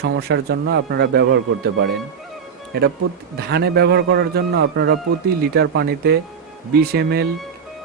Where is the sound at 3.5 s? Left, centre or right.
Right.